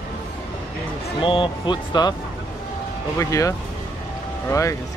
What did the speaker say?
Small food stuff over here. Alright, it's